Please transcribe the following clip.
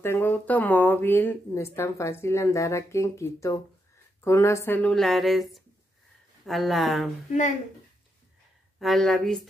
Tengo automóvil, no es tan fácil andar aquí en Quito con los celulares a la vista.